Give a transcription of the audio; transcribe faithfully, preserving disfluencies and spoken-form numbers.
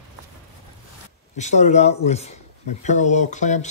I started out with my parallel clamps.